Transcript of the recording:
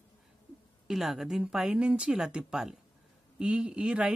ఇలాగ దీనిపైనుంచి ఇలా తిప్పాలి. ఈ రైట్.